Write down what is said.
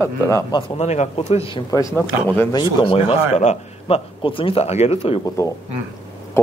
ったら、まあ、そんなに顎骨壊死心配しなくても全然いいと思いますから、まあ、骨密度上げるということ。